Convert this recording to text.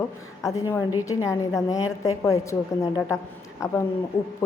അതിന് വേണ്ടിയിട്ട് ഞാനിതാ നേരത്തെ കുഴച്ച് വെക്കുന്നുണ്ട് കേട്ടോ. അപ്പം ഉപ്പ്.